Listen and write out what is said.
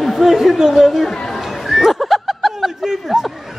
Fish in the leather. Holy jeepers.